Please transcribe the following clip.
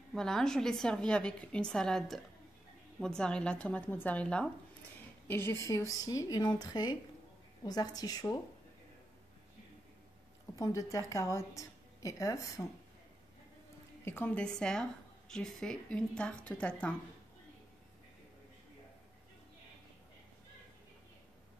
Voilà, je l'ai servi avec une salade mozzarella, tomate mozzarella. Et j'ai fait aussi une entrée aux artichauts, aux pommes de terre, carottes et œufs. Et comme dessert, j'ai fait une tarte tatin.